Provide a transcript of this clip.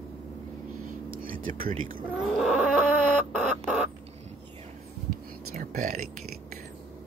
It's a pretty girl. Yeah, it's our patty cake.